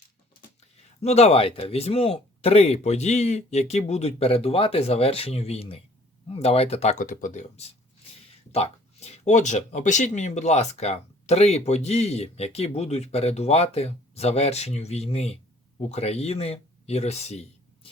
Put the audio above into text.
Ну, давайте візьму три події, які будуть передувати завершенню війни. Давайте так от і подивимося. Так. Отже, опишіть мені, будь ласка, три події, які будуть передувати завершенню війни України і Росії.